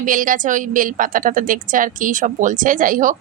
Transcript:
Bell গাছে ওই bell পাতাটাতে দেখছে আর কি সব বলছে, যাই হোক।